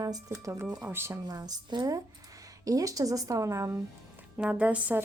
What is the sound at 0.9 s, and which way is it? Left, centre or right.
Speech, right.